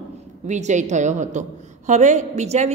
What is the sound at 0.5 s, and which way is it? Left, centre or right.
A woman's voice, right.